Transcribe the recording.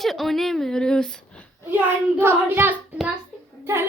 Oynayamıyoruz. Yani daha Biraz plastik.